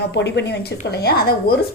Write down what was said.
பொடி பண்ணி வச்சுருக்கோம் இல்லையா, அதை ஒரு